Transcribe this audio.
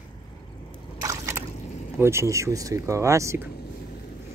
Очень шустрый карасик.